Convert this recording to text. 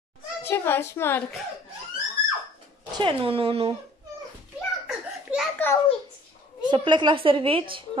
Ce faci, Marc? Ce nu, nu, nu? Pleacă, pleacă, uite. Să plec la servici?